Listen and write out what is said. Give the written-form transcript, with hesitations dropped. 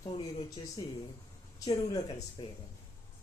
నీరు వచ్చేసి చెరువులో కలిసిపోయేదండి.